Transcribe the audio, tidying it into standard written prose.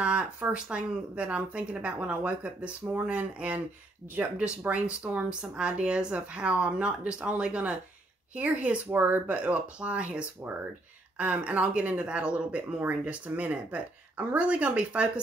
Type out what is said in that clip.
First thing that I'm thinking about when I woke up this morning and just brainstormed some ideas of how I'm not just only going to hear His word, but apply His word. And I'll get into that a little bit more in just a minute. But I'm really going to be focusing.